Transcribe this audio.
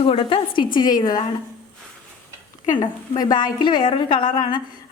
കൊടുത്ത് സ്റ്റിച്ച് ചെയ്തതാണ്. കണ്ടോ, ബാക്കിൽ വേറൊരു കളറാണ്.